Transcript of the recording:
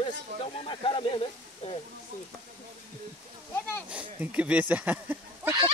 Esse aqui é uma na cara mesmo, né? É, sim. Tem que ver se.